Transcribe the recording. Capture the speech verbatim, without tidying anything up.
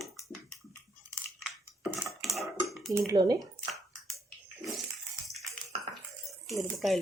దీంట్లోనే మిరపకాయలు.